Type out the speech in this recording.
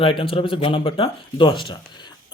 Right answer হবে যে গ নাম্বারটা 10টা।